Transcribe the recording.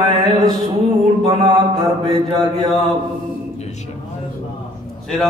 رسول بنا کر بھیجا گیا۔ صرف۔